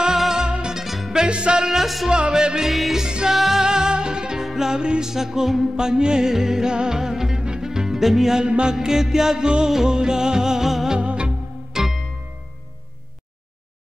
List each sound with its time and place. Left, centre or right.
0.0 s music: centre
0.8 s music: centre
1.2 s music: centre
2.0 s music: centre
8.5 s music: right
8.7 s music: centre
11.0 s music: right